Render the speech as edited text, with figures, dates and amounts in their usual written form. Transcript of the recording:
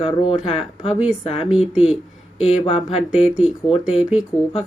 Karotha bhavissāmīti. Evaṃ bhanteti kho te bhikkhū.